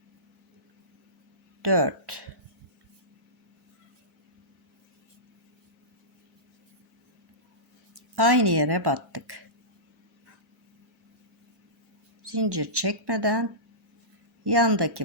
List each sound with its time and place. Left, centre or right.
1.6 s speech: right
7.9 s speech: right
12.2 s speech: right